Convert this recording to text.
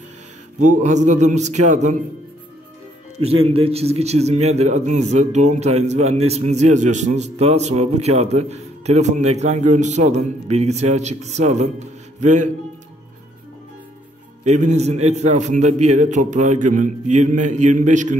Bu hazırladığımız kağıdın üzerinde çizgi çizdiğim yerlere adınızı, doğum tarihinizi ve anne isminizi yazıyorsunuz. Daha sonra bu kağıdı telefonun ekran görüntüsü alın, bilgisayar çıktısı alın ve evinizin etrafında bir yere toprağa gömün. 20-25 gün.